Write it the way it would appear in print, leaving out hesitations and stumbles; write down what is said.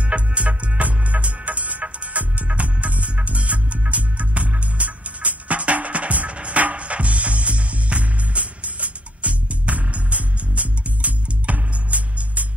(no speech)